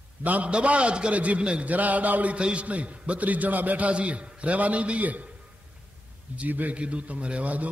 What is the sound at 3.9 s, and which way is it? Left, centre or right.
A man's voice, right.